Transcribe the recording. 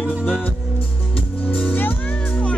Than that.